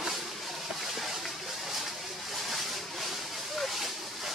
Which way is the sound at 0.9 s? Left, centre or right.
Centre.